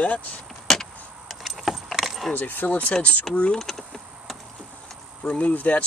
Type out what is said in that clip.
That. There's a Phillips head screw. Remove that.